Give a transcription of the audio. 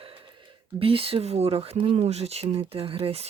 Більше ворог не може чинити агресію.